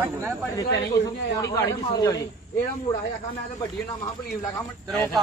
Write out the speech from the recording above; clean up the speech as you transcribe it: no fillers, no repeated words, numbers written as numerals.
कोई गाड़ी भी समझाई। एह्दा मुड़ा हा, आखा, "मैं ते बड्डी होना", महां, पुलिस लगा।